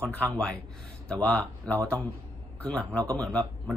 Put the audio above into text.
ค่อนข้างไว แต่ว่าเราต้องครึ่งหลังเราก็เหมือนแบบมัน